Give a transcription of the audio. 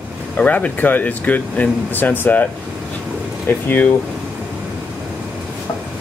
A rapid cut is good in the sense that if you